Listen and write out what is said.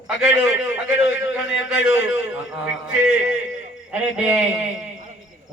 અગડો અગડો સુખને અગડો. છે. અરે બેન.